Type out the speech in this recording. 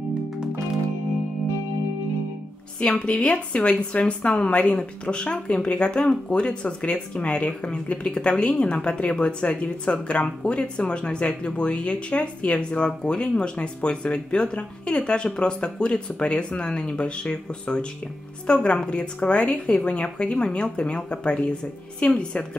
Всем привет! Сегодня с вами снова Марина Петрушенко, и мы приготовим курицу с грецкими орехами. Для приготовления нам потребуется 900 грамм курицы, можно взять любую ее часть, я взяла голень, можно использовать бедра или даже просто курицу, порезанную на небольшие кусочки. 100 грамм грецкого ореха, его необходимо мелко-мелко порезать. 70